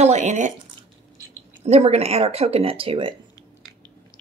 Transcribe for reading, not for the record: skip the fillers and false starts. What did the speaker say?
In it. And then we're going to add our coconut to it.